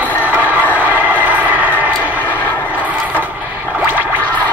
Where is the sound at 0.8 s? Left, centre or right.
Right.